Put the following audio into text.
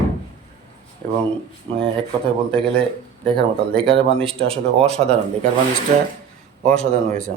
এবং মানে এক কথায় বলতে গেলে দেখার মতো। লেকারের বার্নিশটা আসলে অসাধারণ, লেকার বার্নিশটা অসাধারণ হয়েছে।